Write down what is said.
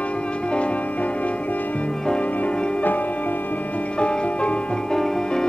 (no speech)